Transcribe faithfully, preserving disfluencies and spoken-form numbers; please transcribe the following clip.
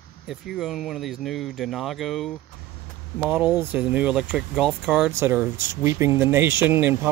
If you own one of these new Denago models, the new electric golf carts that are sweeping the nation in